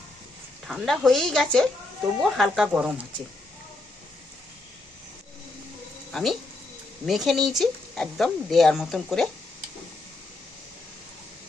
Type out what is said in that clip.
ঠান্ডা হয়েই গেছে, তবুও হালকা গরম আছে। আমি মেখে নিয়েছি একদম দেওয়ার মতন করে।